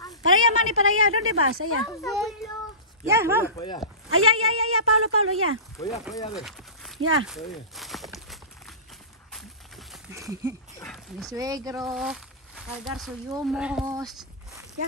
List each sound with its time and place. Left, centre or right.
0.2 s a woman's voice: right
2.0 s a child's voice: centre
3.6 s speech: centre
4.1 s speech: right
6.3 s a sound: centre
7.0 s speech: right
7.2 s walk: centre
9.3 s a sound: centre
10.8 s speech: centre